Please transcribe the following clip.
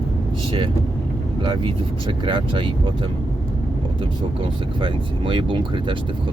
Się dla widzów przekracza i potem są konsekwencje. Moje bunkry też te wchodzą.